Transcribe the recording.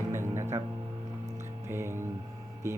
หนึ่งนะครับ เพลงปี